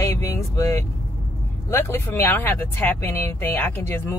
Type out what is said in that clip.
Savings, but luckily for me, I don't have to tap in anything. I can just move.